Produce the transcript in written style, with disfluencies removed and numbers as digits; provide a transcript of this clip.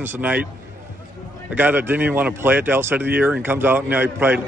Tonight, a guy that didn't even want to play at the outset of the year and comes out and now he probably